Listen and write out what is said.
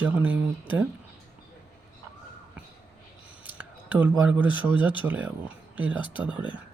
এখন এই মুহূর্তে টোল পার করে সোজা চলে যাবো এই রাস্তা ধরে।